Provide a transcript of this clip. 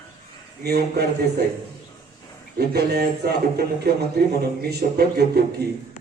मी ओंकार देसाई, विद्यालयाचा उपमुख्यमंत्री म्हणून मी शपथ घेतो की.